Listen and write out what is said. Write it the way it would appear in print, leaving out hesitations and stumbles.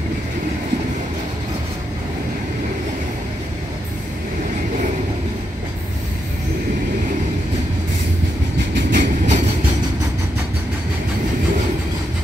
(no speech)